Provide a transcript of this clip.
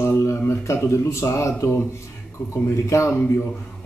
Al mercato dell'usato come ricambio.